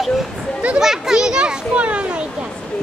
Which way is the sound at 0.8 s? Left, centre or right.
Centre.